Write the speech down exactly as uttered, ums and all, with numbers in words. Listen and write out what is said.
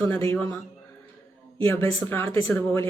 ദൈവമാ. Jabez പ്രാർത്ഥിച്ചതുപോലെ.